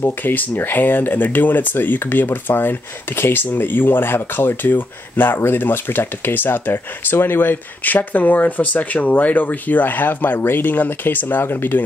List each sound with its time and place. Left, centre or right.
0.0 s speech: left